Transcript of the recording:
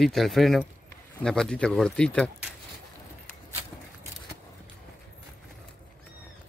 El freno, una patita cortita.